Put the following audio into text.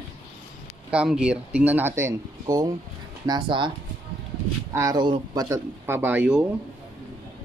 Cam gear, tingnan natin kung nasa arrow pa ba yung